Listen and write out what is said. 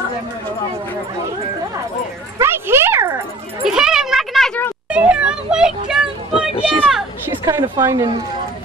Right here! You can't even recognize her own. Here, Lake California! She's kind of finding.